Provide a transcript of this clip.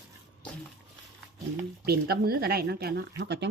เป็นกับมือก็ได้เนาะจ้ะเนาะ เฮาก็จั่ง